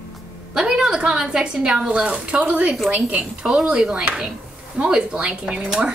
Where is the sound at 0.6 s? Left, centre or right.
Centre.